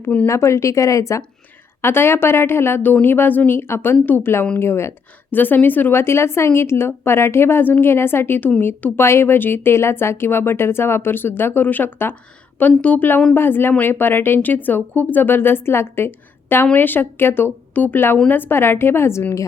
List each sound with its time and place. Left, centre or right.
0.3 s speech: left
1.8 s a woman's voice: left